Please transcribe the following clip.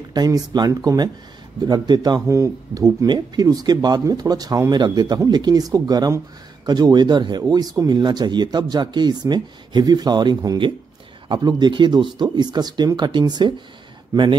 Time इस plant को मैं रख देता हूँ धूप में, फिर उसके बाद में थोड़ा छांव में रख देता हूँ, लेकिन इसको गर्म का जो वेदर है वो इसको मिलना चाहिए, तब जाके इसमें हेवी फ्लावरिंग होंगे। आप लोग देखिए दोस्तों, इसका स्टेम कटिंग से मैंने।